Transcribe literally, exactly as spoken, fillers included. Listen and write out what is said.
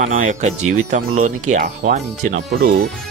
మన యొక్క జీవితంలోనికి ఆహ్వానించినప్పుడు.